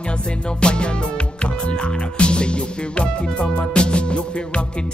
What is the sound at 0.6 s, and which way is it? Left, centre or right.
Music, left.